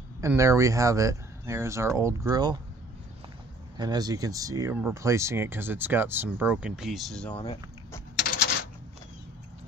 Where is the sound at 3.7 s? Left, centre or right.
Centre.